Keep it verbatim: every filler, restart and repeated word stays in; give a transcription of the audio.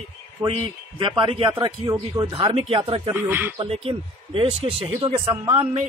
कोई व्यापारिक यात्रा की होगी, कोई धार्मिक यात्रा करी होगी, पर लेकिन देश के शहीदों के सम्मान में।